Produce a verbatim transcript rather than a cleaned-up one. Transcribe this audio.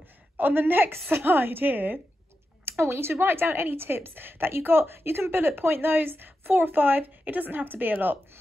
On the next slide here, I want you to write down any tips that you got. You can bullet point those, four or five. It doesn't have to be a lot.